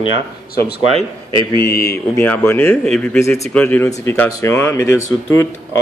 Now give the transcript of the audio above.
Kounya, subscribe, epi oubyen abòne, epi peze ti klòch de notifikasyon an, mete l sou tout.